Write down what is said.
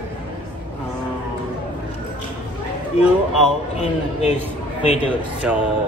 You are in this video, so.